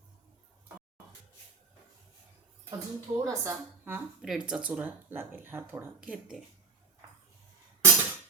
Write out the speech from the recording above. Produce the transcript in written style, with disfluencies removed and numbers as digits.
अजून थोडासा हा ब्रेडचा चुरा लागेल, हा थोडा घेते.